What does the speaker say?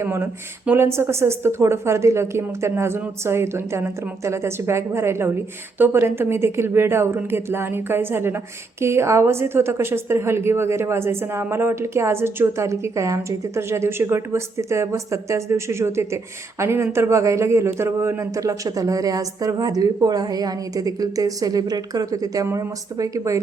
म्हणून. मुलांचं कसं असतं, थोडंफार दिलं की मग त्यांना अजून उत्साह येतो. आणि त्यानंतर मग त्याला त्याची बॅग भरायला लावली. तोपर्यंत मी देखील बेड आवरून घेतला. आणि काय झालं ना की आवाज येत होता कशाच तरी हलगी वगैरे वाजायचं ना, आम्हाला वाटलं की आजच ज्योत आली की काय. आमच्या इथे तर ज्या दिवशी गट बसते त्या बसतात त्याच दिवशी ज्योत येते. आणि नंतर बघायला गेलो तर नंतर लक्षात आलं, अरे आज तर भादवी पोळा आहे आणि इथे देखील ते सेलिब्रेट करत होते. त्यामुळे मस्तपैकी बैल.